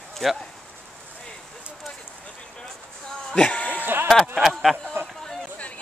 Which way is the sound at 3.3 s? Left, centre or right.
Left.